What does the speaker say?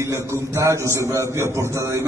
Il contagio sembrava più a portata di